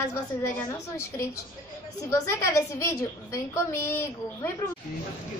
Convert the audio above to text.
Caso vocês ainda não são inscritos, se você quer ver esse vídeo, vem comigo, vem pro...